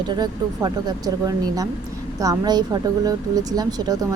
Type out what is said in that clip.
এটারও একটু photo capture করে নিলাম। তো আমরা এই ফটোগুলো তুলেছিলাম, সেটাও তোমার।